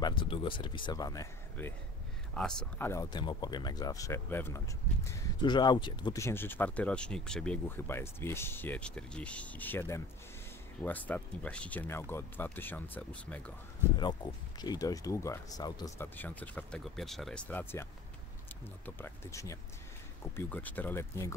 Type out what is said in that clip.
Bardzo długo serwisowane w ASO, ale o tym opowiem jak zawsze wewnątrz. Cóż o aucie, 2004 rocznik, przebiegu chyba jest 247. Ostatni właściciel miał go od 2008 roku, czyli dość długo. Z auto z 2004 pierwsza rejestracja, no to praktycznie kupił go czteroletniego.